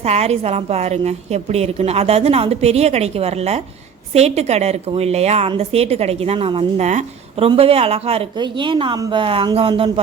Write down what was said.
சாரீஸ் எல்லாம் பாருங்கள் எப்படி இருக்குன்னு. அதாவது நான் வந்து பெரிய கடைக்கு வரல, சேட்டு கடை இருக்கும் இல்லையா, அந்த சேட்டு கடைக்கு தான் நான் வந்தேன். ரொம்பவே அழகாக இருக்குது. ஏன் நாம் அங்கே வந்தோன்னு.